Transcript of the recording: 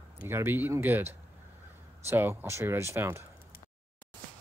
You got to be eating good. So I'll show you what I just found.